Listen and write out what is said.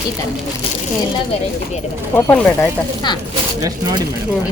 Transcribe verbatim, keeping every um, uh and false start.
ಈ ಥರ ಎಲ್ಲ ವೆರೈಟಿ ಬೇರೆ ಬೇರೆ. ಓಪನ್ ಬೇಡ, ಆಯ್ತಾ? ಹಾಂ. ಜಸ್ಟ್ ನೋಡಿ ಮೇಡಮ್.